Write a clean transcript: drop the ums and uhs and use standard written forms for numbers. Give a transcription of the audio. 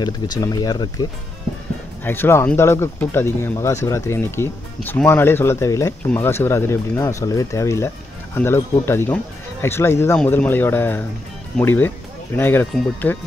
எடுத்துக்கிச்சு நம்ம ஏறுறதுக்கு. ஆக்சுவலாக அந்த அளவுக்கு கூட்டம் அதிகங்க மகா சிவராத்திரி அன்னைக்கு. சும்மானாலே சொல்ல தேவையில்லை, இப்போ மகா சிவராத்திரி அப்படின்னா சொல்லவே தேவையில்லை, அந்தளவுக்கு கூட்டம் அதிகம். ஆக்சுவலாக இதுதான் முதல் மலையோட முடிவு. விநாயகரை கும்பிட்டு.